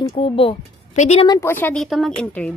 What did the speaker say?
Kubo. Pwede naman po siya dito mag-interview.